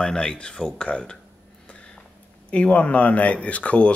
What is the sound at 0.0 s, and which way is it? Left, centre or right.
Speech, centre.